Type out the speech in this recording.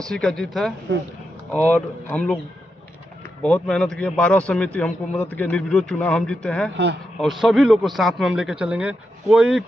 का जीत है और हम लोग बहुत मेहनत किए, 12 समिति हमको मदद किए, निर्विरोध चुनाव हम जीते हैं। और सभी लोग को साथ में हम लेके चलेंगे। कोई।